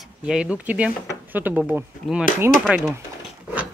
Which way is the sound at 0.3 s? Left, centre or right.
Centre.